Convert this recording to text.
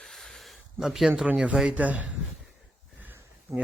Na piętro nie wejdę. Nie.